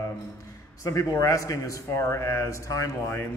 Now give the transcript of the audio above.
Some people were asking as far as timeline.